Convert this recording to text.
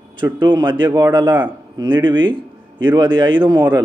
చుట్టూ మధ్య గోడల నిడివి 25 మూరలు.